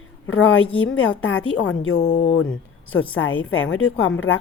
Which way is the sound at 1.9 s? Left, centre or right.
Left.